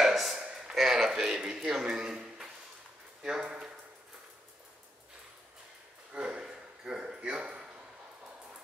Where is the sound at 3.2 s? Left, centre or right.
Centre.